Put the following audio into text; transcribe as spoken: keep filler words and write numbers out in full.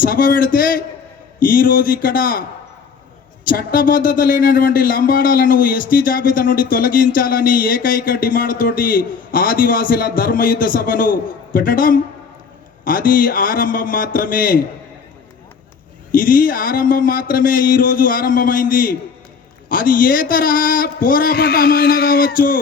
సభ పెడితే ఈరోజు ఇక్కడ చట్టబద్ధత లేనటువంటి లంబాడాలను ఎస్టీ జాబితా నుండి తొలగించాలని ఏకైక డిమాండ్ తోటి ఆదివాసీల ధర్మయుద్ధ సభను పెట్టడం అది ఆరంభం మాత్రమే. ఇది ఆరంభం మాత్రమే. ఈరోజు ఆరంభమైంది. అది ఏ తరహా పోరాటమైనా కావచ్చు.